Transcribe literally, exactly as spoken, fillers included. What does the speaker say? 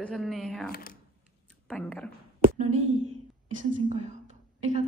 See on nii hea. Bänger. No nii, issand sind kajab. Iga.